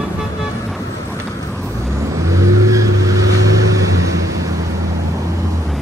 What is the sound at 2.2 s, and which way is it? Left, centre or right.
Vehicle, right.